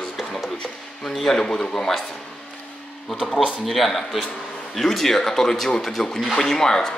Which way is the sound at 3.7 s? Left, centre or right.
Centre.